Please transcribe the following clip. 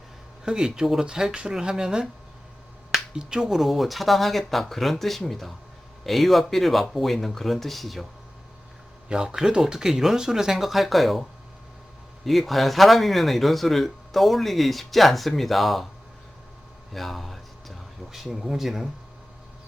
흑이 이쪽으로 탈출을 하면은 이쪽으로 차단하겠다, 그런 뜻입니다. A와 B를 맛보고 있는 그런 뜻이죠. 야, 그래도 어떻게 이런 수를 생각할까요? 이게 과연 사람이면 이런 수를 떠올리기 쉽지 않습니다. 야, 진짜 역시 인공지능.